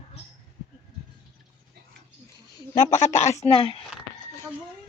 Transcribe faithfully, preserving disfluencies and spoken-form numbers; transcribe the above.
Napakataas na.